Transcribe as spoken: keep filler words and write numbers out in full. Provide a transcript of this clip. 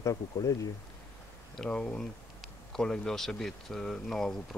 Cu colegii? Era un coleg deosebit, nu au avut.